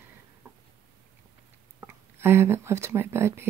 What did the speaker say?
I haven't left my bed.